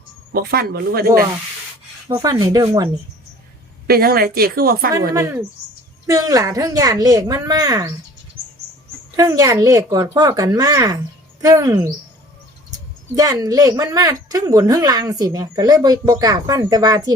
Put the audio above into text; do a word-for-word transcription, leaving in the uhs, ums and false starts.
บ่ฟันบ่รู้ว่าจัง บ่ ได บ่ฟันให้เด้องวดนี้ เป็นจังไดเจคือว่าฟัน มันมัน วันนี้ หนึ่งล่ะเทิงย่านเลขมันมาเทิงย่านเลขกอดข้อกันมาเทิงย่านเลขมันมาเทิงบนเทิงล่างสิแหมก็เลยบ่บ่กล้าฟันแต่ว่าที่